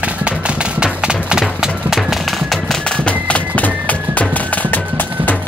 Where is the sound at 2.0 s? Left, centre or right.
Centre.